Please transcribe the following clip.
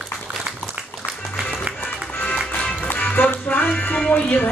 Коршанському Євгену.